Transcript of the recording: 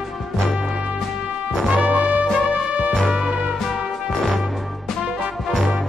(no speech)